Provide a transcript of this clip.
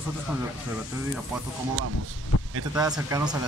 Nosotros con el Observatorio de Irapuato, ¿cómo vamos? Es tratar de acercarnos a la